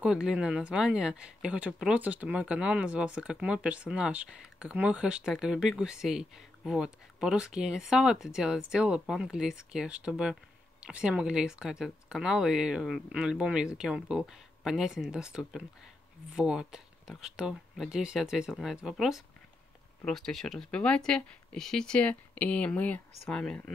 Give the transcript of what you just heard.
Такое длинное название. Я хочу просто, чтобы мой канал назывался как мой персонаж, как мой хэштег «Люби гусей». Вот. По-русски я не стала это делать, сделала по-английски, чтобы все могли искать этот канал, и на любом языке он был понятен и доступен. Вот. Так что, надеюсь, я ответила на этот вопрос. Просто еще раз вбивайте, ищите, и мы с вами.